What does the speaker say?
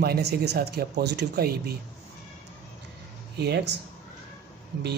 Minus ए के साथ किया, पॉजिटिव का EB, AX B।